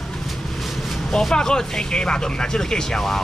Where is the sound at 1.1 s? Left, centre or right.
Centre.